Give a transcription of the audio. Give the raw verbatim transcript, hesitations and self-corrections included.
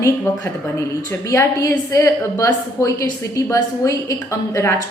અનેક વખત બનેલી છે. બીઆરટીએસ બસ હોય કે સિટી બસ હોય, એક રાજકોટ.